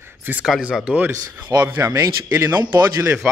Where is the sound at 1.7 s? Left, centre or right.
Right.